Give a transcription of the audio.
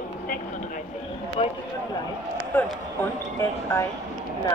36, heute von Gleis 5 und S1 nach.